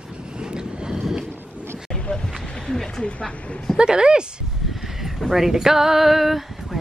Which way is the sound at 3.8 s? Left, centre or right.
Right.